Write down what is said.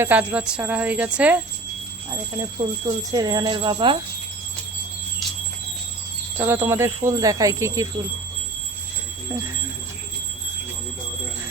কাজ বাজ সারা হয়ে গেছে, আর এখানে ফুল তুলছে রেহানের বাবা। চলো তোমাদের ফুল দেখাই কি কি ফুল।